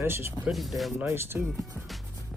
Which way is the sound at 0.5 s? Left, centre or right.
Centre.